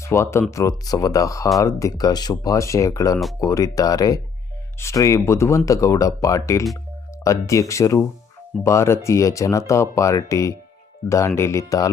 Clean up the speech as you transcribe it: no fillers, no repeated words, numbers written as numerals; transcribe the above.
ಸ್ವಾತಂತ್ರ್ಯೋತ್ಸವದ ಹಾರ್ದಿಕ ಶುಭಾಶಯಗಳನ್ನು ಕೋರಿದ್ದಾರೆ ಶ್ರೀ ಬುಧವಂತಗೌಡ ಪಾಟೀಲ್, ಅಧ್ಯಕ್ಷರು, ಭಾರತೀಯ ಜನತಾ ಪಾರ್ಟಿ, ದಾಂಡೇಲಿ.